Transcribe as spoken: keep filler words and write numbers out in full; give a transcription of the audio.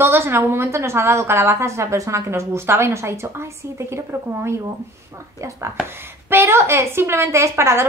Todos en algún momento nos ha dado calabazas esa persona que nos gustaba y nos ha dicho, ay sí, te quiero pero como amigo. Ah, ya está. Pero eh, simplemente es para daros